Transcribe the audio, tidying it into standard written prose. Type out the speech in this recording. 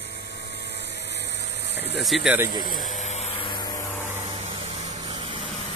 સીધા રહી ગઈ.